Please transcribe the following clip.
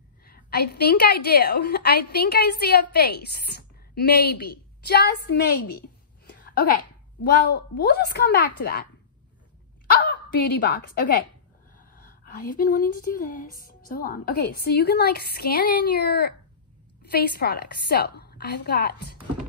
I think I do. I think I see a face. Maybe. Just maybe. Okay, well, we'll just come back to that. Ah, Beauty box. Okay. I have been wanting to do this so long. Okay, so you can like scan in your face products. So I've got